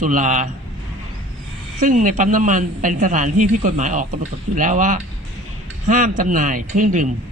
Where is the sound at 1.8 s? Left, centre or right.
Right.